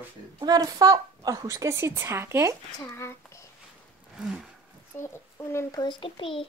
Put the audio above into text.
Hvad du får. Og husk at sige tak, ikke? Tak. Se, hun er en påskepige.